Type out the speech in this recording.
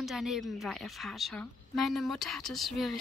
Und daneben war ihr Vater. Meine Mutter hatte